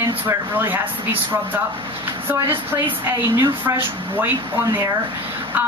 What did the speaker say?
Where it really has to be scrubbed up. So I just place a new fresh wipe on there.